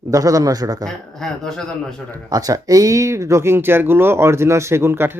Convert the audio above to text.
10,900 টাকা। হ্যাঁ, 10,900 টাকা। আচ্ছা, এই রকিং চেয়ারগুলো অরিজিনাল সেগুন কাঠের।